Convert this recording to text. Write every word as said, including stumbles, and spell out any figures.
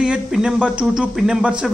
Eight pin number two two pin number seven.